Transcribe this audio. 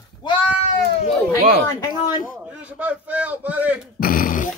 Whoa! Whoa, hang on, hang on. You just about fell, buddy.